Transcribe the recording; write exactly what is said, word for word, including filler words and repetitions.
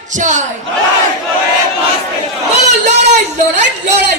চাই। বলো, লড়াই, লড়াই, লড়াই।